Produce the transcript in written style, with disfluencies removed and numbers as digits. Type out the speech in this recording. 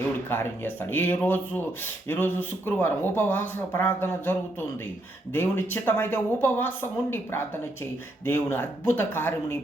దేవుడు కార్యం చేస్తాడు. ఈరోజు శుక్రవారం ఉపవాస ప్రార్థన జరుగుతుంది. దేవుని చిత్తమైతే ఉపవాసం ఉండి ప్రార్థన చేయి. దేవుని అద్భుత కార్యముని.